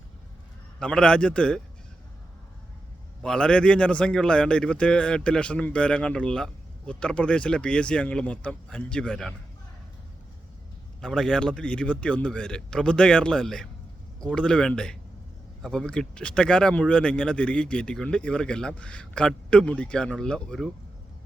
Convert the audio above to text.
നമ്മുടെ രാജ്യത്ത് വളരെയധികം ജനസംഖ്യയുള്ള ഏതാണ്ട് 28 ലക്ഷം പേരെങ്ങാണ്ടുള്ള ഉത്തർപ്രദേശിലെ PSC അംഗങ്ങൾ മൊത്തം 5 പേരാണ്. നമ്മുടെ കേരളത്തിൽ 21 പേര്. പ്രബുദ്ധ കേരളമല്ലേ, കൂടുതൽ വേണ്ടേ? അപ്പം ഇഷ്ടക്കാരെ മുഴുവൻ ഇങ്ങനെ തിരികെ കയറ്റിക്കൊണ്ട് ഇവർക്കെല്ലാം കട്ടുമുടിക്കാനുള്ള ഒരു